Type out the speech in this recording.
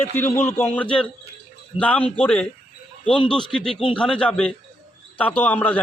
তৃণমূল কংগ্রেসের নাম করে কোন দুষ্কৃতী কোনখানে যাবে তা তো আমরা জানি।